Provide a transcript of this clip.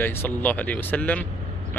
الله صلى الله عليه وسلم.